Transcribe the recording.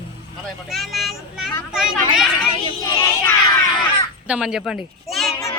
అని చెప్పండి.